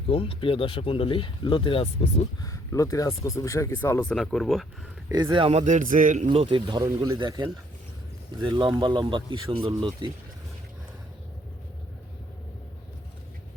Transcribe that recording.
প্রিয় দর্শক মণ্ডলী, লতিরাজ কচু বিষয়ে কিছু আলোচনা করব। এই যে আমাদের যে লতির ধরনগুলি দেখেন, যে লম্বা লম্বা কি সুন্দর লতি।